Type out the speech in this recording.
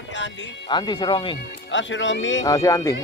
Si Andy? Andy, si Romy. Ah, si Romy? Ah, si Andy.